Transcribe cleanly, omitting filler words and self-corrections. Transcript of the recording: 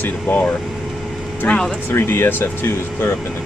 See the bar. Wow, that's 3D SF2 is clear up in the